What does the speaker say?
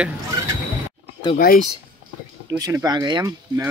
तो guys tuition पे आ गए हम, मैं।